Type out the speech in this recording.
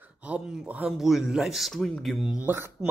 Haben wohl einen Livestream gemacht,